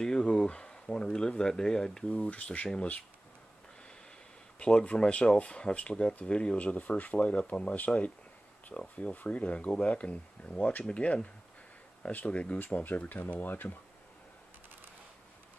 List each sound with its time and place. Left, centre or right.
0.0 s speech: centre
2.2 s speech: left
4.6 s speech: centre; by 13.7 s left